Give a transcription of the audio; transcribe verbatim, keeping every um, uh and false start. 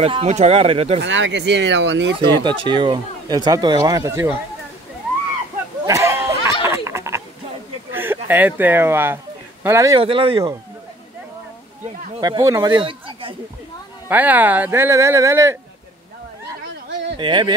Mucho agarre y retuerce. Claro que sí, mira, bonito. Sí, está chivo. El salto de Juan está chivo. Este va. No la dijo, sí la dijo. Pues puno me dijo. Vaya, dele, dele, dele. Bien, bien.